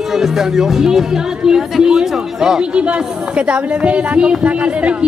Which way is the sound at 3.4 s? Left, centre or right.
Right.